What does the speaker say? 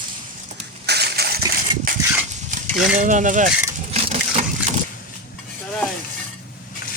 І вона наверх. Старається.